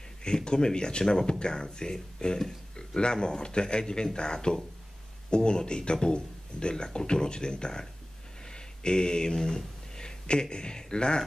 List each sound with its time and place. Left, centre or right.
0.2 s speech: left